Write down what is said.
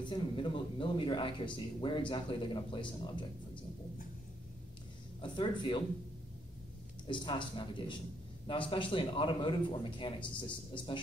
Within millimeter accuracy where exactly they're going to place an object, for example. A third field is task navigation. Now, especially in automotive or mechanics, is this especially